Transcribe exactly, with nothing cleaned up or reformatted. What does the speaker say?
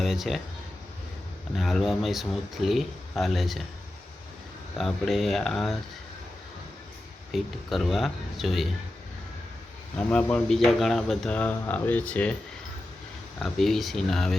આવે છે અને હાલવામાં સ્મૂથલી હાલે છે. તો આપણે આ ફિટ કરવા જોઈએ. આમાં પણ બીજા ઘણા બધા આવે છે. આ પીવીસીના આવે.